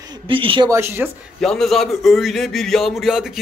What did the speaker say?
Bir işe başlayacağız. Yalnız abi öyle bir yağmur yağdı ki.